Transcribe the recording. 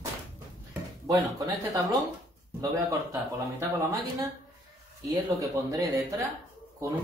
Bueno, con este tablón lo voy a cortar por la mitad con la máquina y es lo que pondré detrás con un